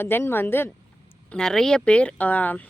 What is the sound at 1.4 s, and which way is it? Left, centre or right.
Speech, centre.